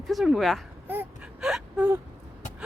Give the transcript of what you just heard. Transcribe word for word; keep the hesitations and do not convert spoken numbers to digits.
표정 뭐야?